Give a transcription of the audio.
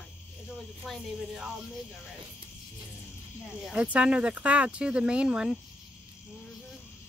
If it was a plane, they would have all moved already. Yeah. It's under the cloud too, the main one. Mm-hmm.